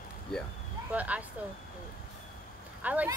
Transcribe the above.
Yeah. But I still hate. I like.